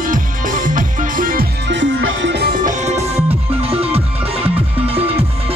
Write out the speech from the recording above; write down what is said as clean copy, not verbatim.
(no speech)